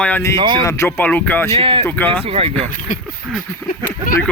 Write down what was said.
Maja nie idźcie na Jopa Luka, Sipituka, Nie, nie słuchaj go. Tylko